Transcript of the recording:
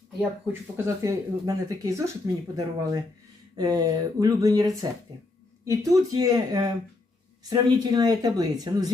Я хочу показати, у мене такий зошит мені подарували, улюблені рецепти. І тут є сравнительна таблиця. Ну,